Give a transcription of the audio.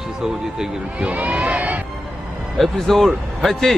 서울이 되기를 기원합니다. FC서울 화이팅!